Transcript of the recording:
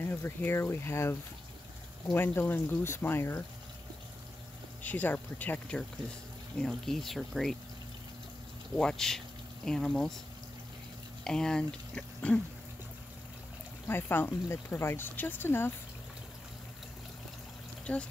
And over here we have Gwendolyn Goosemeyer. She's our protector because, you know, geese are great watch animals. And my fountain that provides just enough.